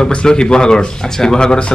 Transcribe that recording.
পাইছিলোঁ শিৱসাগৰত। শিৱসাগৰত।